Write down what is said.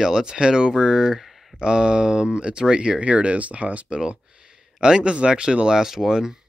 Yeah, let's head over. It's right here. Here it is, the hospital. I think this is actually the last one.